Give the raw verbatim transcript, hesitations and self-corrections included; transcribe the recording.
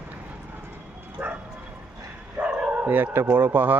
এই একটা বড় পাহাড়।